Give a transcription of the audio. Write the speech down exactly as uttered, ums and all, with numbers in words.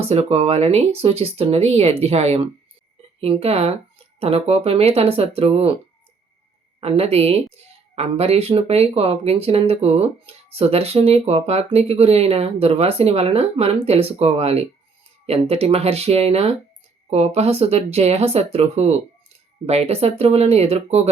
మసులుకోవాలని సూచిస్తున్నది ఈ అధ్యాయం. ఇంకా తన కోపమే తన శత్రువు అన్నది అంబరీషునిపై కోపగించినందుకు సుదర్శుని కోపాగ్నికి గురి అయిన దుర్వాసిని వలన మనం తెలుసుకోవాలి. ఎంతటి మహర్షి అయినా కోప సుదుర్జయ శత్రు. బయట శత్రువులను ఎదుర్కోగ.